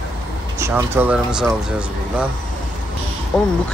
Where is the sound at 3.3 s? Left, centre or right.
Centre.